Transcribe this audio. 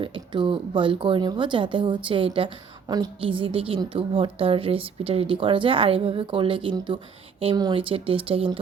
একটু বয়েল করে নেব, যাতে হচ্ছে এটা অনেক ইজিলি কিন্তু ভর্তার রেসিপিটা রেডি করা যায়। আর এভাবে করলে কিন্তু এই মরিচের টেস্টটা কিন্তু।